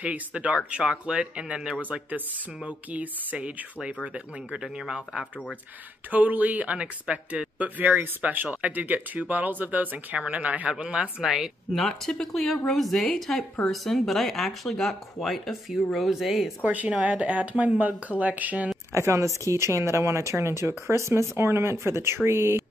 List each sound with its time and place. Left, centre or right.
0.0 s speech: right
1.8 s speech: right
6.1 s speech: right
10.7 s speech: centre
11.7 s speech: centre
16.6 s speech: right
18.9 s speech: right